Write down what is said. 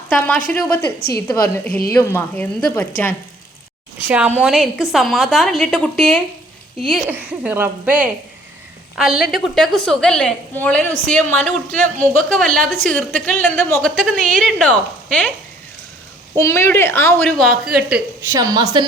തമാശ രൂപത്തിൽ ചീത്ത പറഞ്ഞു. ഇല്ലുമ്മ, എന്ത് പറ്റാൻ? ഷാമോനെ, എനിക്ക് സമാധാനം ഇല്ലിട്ട കുട്ടിയെ. ഈ റബ്ബേ, അല്ല എന്റെ കുട്ടികൾക്ക് സുഖല്ലേ? മോളെ നുസിയമ്മാന്റെ കുട്ടിയുടെ മുഖമൊക്കെ വല്ലാതെ ചീർത്തിക്കണില്ലെന്ത്, മുഖത്തൊക്കെ നീരുണ്ടോ? ഉമ്മയുടെ ആ ഒരു വാക്ക് കേട്ട് ഷമ്മാസ്.